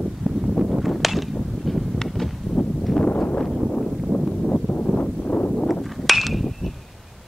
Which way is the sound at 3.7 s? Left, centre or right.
Centre.